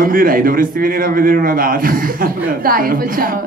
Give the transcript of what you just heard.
Non direi, dovresti venire a vedere una data. Dai, facciamo.